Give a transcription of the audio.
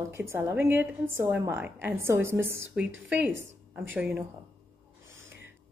Kids are loving it, and so am I. And so is Miss Sweet Face. I'm sure you know her.